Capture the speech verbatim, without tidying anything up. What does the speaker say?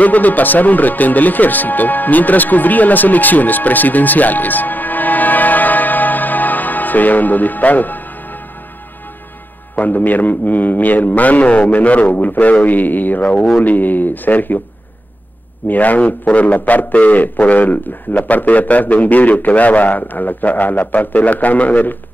Luego de pasar un retén del ejército mientras cubría las elecciones presidenciales. Se oyeron dos disparos. Cuando mi, mi hermano menor, Wilfredo y, y Raúl y Sergio, miraron por la parte, por el, la parte de atrás de un vidrio que daba a la, a la parte de la cama del